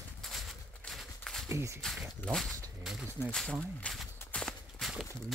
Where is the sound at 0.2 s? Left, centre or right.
Centre.